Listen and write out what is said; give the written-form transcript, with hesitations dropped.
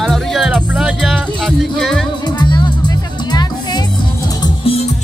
A la orilla de la playa, así que Les mandamos un beso gigante.